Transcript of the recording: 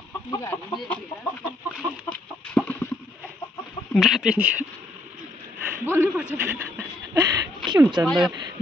लुगाहरू। ब्रा पेन्टी। बोल्नुपर्छ। के हुन्छ अन्त?